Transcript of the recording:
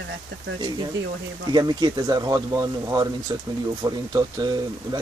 Vette föl, csak így dióhéjban. Igen, mi 2006-ban 35 millió forintot.